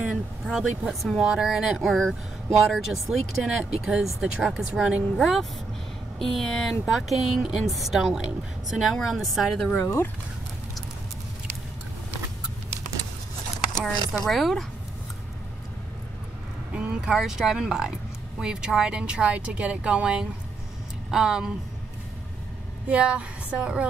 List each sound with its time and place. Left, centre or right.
0.0 s speech: centre
9.8 s speech: left
14.2 s speech: centre
16.7 s speech: centre
22.8 s speech: centre